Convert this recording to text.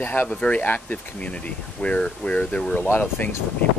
To have a very active community where there were a lot of things for people.